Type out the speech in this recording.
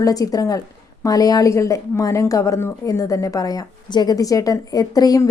ചിത്രങ്ങൾ മലയാളികളുടെ മനം കവർന്നു എന്ന് തന്നെ പറയാം. ജഗതി ചേട്ടൻ എത്രയും.